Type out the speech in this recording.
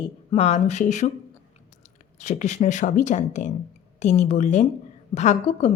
মানুষেষু। শ্রীকৃষ্ণ সবই জানতেন। তিনি বললেন, ভাগ্যক্রমে।